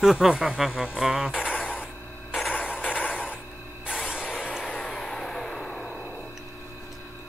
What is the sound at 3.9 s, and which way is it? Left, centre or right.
Spray, centre.